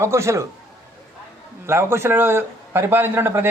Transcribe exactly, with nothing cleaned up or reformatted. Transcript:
లవకుశులు లవకుశులు పరిపాలించిన ప్రదేశం.